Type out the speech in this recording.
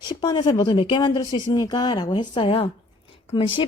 10번에서 모두 몇 개 만들 수 있습니까? 라고 했어요. 그러면